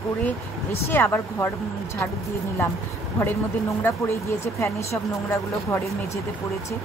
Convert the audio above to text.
করে এসে আবার ঘর ঝাড়ু দিয়ে নিলাম। ঘরের মধ্যে নোংরা পড়ে গিয়েছে, ফ্যানের সব নোংরাগুলো ঘরের মেঝেতে পড়েছে।